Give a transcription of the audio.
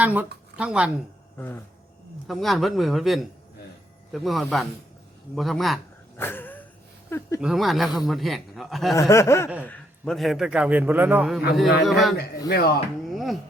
านหมดทั้งวัน เออ ทำงานเบิดมือเบิดเว้น แต่เมื่อฮอดบ้านบ่ทำงาน บ่ทำงานแล้วก็หมดแห้งเนาะ มันแห้งแต่กลางเวียนพุ่นแล้วเนาะ เออ ทำงาน ไม่ออก อืม